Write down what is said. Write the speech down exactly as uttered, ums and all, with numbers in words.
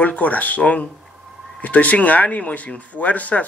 El corazón. Estoy sin ánimo y sin fuerzas.